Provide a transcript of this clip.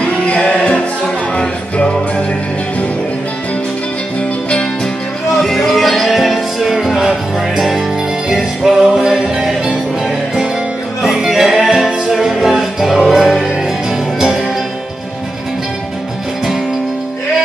The answer is blowing in the wind. The answer, my friend, is blowing in the wind. The answer is blowing in the wind.